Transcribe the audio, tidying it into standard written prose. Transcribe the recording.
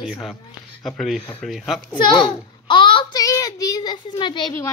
You hop. Hoppity, hoppity, hop. So, Whoa. All three of these, this is my baby one.